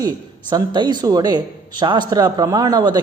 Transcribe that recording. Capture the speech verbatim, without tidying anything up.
ಸಂತೈಸುವಡೆ ಶಾಸ್ತ್ರ ಪ್ರಮಾಣವದ.